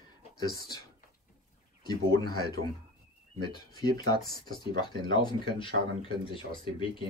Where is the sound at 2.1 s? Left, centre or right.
Centre.